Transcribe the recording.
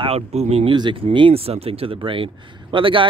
Loud booming music means something to the brain. Well, the guy